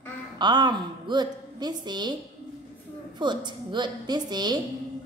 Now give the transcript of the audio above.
Arm. Good. This is foot. Good. This is?